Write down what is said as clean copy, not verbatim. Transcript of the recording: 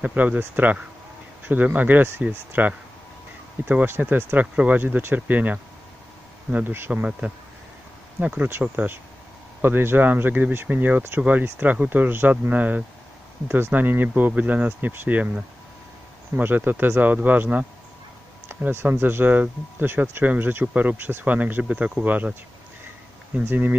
Naprawdę strach. Źródłem agresji jest strach. I to właśnie ten strach prowadzi do cierpienia. Na dłuższą metę. Na krótszą też. Podejrzewam, że gdybyśmy nie odczuwali strachu, to żadne doznanie nie byłoby dla nas nieprzyjemne. Może to teza odważna, ale sądzę, że doświadczyłem w życiu paru przesłanek, żeby tak uważać. Między innymi.